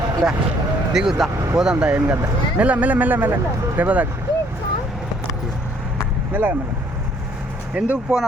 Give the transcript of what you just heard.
దా, దిగు దా, పోదాం దా, ఏం కదా. మెల్ల మెల్ల మెల్ల మెల్ల, దెబ్బ తాకు. మెల్లగా మెల్ల. ఎందుకు పోనా?